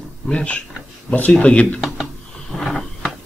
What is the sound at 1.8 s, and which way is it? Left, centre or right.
Speech, centre.